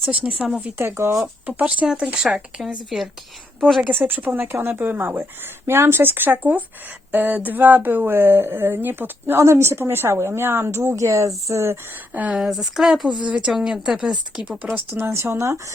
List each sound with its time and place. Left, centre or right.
0.0 s speech: right
0.8 s speech: right
1.5 s speech: centre
2.2 s speech: centre
3.8 s speech: right
12.3 s speech: centre
14.9 s speech: right